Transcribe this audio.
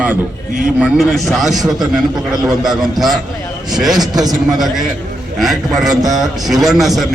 ಅದು ಈ ಮಣ್ಣಿನ ಶಾಶ್ವತ ನೆನಪುಗಳಲ್ಲಿ ಒಂದಾಗುವಂತಹ ಶ್ರೇಷ್ಠ ಸಿನಿಮಾದಾಗೆ ಆಕ್ಟ್ ಮಾಡಿರಂತ ಶಿವಣ್ಣ ಸರ್.